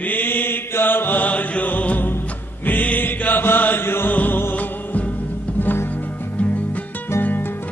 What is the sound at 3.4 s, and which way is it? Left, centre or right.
Chant, left.